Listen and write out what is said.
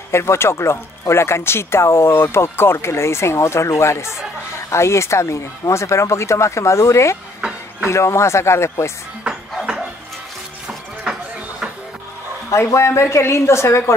El pochoclo, o la canchita, o el popcorn que le dicen en otros lugares. Ahí está, miren. Vamos a esperar un poquito más que madure y lo vamos a sacar después. Ahí pueden ver qué lindo se ve.